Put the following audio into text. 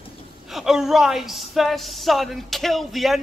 Arise, fair sun, and kill the